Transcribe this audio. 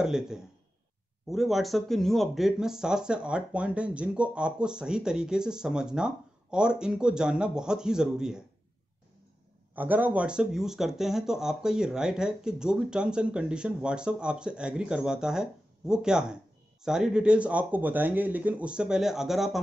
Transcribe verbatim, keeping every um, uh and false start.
कर लेते हैं। पूरे व्हाट्सएप के न्यू अपडेट में सात से आठ पॉइंट हैं जिनको आपको सही तरीके से समझना और इनको जानना बहुत ही ज़रूरी है। अगर आप व्हाट्सएप यूज़ करते हैं तो आपका ये राइट है कि जो भी terms and condition WhatsApp आपसे एग्री करवाता है वो क्या है, सारी डिटेल्स आपको बताएंगे। लेकिन उससे पहले अगर आप